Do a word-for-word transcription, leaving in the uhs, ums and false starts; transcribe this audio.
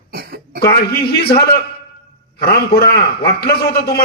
काहीही झालं, हरामखोरा, वाटलंच होतं तुम्हाला.